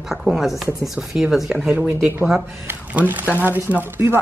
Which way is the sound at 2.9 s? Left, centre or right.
Right.